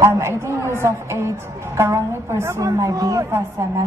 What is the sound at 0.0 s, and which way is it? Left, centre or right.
A woman's voice, right.